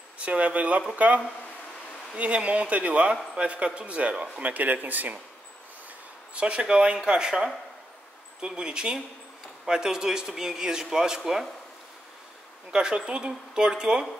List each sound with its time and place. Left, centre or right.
0.2 s speech: right
6.3 s speech: right
12.7 s speech: centre